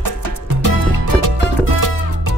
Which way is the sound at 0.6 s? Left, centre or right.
Right.